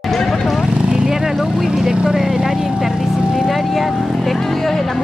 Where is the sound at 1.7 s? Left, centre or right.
Right.